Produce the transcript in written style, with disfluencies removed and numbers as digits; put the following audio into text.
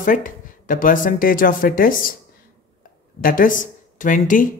It, the percentage of it is, that is 20.